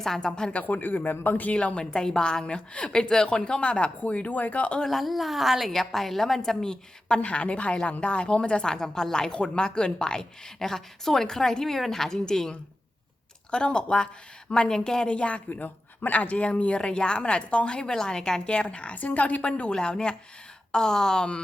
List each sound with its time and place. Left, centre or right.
0.0 s speech: centre
0.5 s speech: left
1.5 s a woman's voice: left
4.9 s a woman's voice: centre
7.2 s a woman's voice: left
19.7 s a woman's voice: left